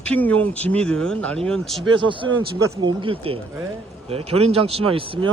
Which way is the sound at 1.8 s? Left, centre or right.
Centre.